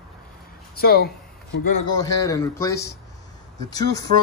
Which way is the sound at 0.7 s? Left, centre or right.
Left.